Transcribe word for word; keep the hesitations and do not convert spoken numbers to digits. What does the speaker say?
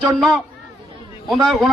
জন্য ওনার।